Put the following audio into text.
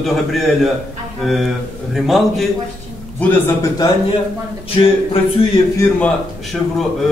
До Габріеля Грімалді буде запитання, чи працює фірма Шевро.